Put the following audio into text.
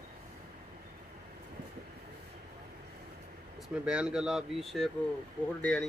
इसमें बैन गला, V shape, बहुत डिजाइनिंग।